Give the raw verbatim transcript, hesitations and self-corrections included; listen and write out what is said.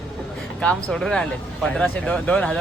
काम सोडून आले. पंधराशे दो- दोन हजार.